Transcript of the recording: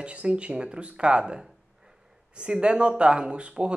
Centímetros cada. Se denotarmos por